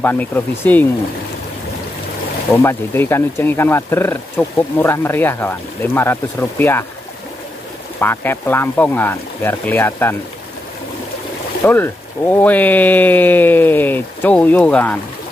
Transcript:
Umpan microfishing. Umpan jitu ikan uceng, ikan wader cukup murah meriah kawan, 500 rupiah. Pakai pelampung kan biar kelihatan. Betul. Wih, cuyu kan.